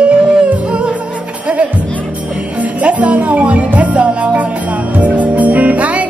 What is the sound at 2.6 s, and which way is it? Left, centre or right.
Music, right.